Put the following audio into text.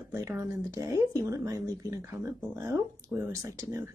Later on in the day, if you wouldn't mind leaving a comment below. We always like to know who